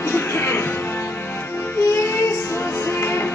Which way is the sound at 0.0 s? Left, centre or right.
Left.